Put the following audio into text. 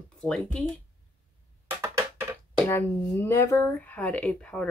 Flaky. And I've never had a powder.